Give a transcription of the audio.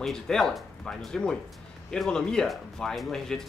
De tela, vai no Trimui. Ergonomia, vai no RG.